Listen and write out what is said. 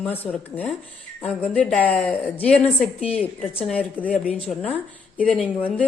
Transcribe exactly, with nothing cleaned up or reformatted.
சுரக்குங்க. நமக்கு வந்து ட ஜீரண சக்தி பிரச்சனை இருக்குது அப்படின்னு சொன்னால் இதை நீங்கள் வந்து.